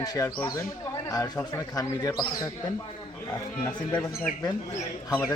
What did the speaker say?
Share করবেন, আর সবসময় খান মিডিয়ার পাশে থাকবেন, আর নাসিম ভাইয়ের পাশে থাকবেন। আমাদের।